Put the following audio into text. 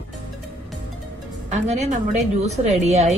അങ്ങനെ നമ്മുടെ ജ്യൂസ് റെഡിയായി.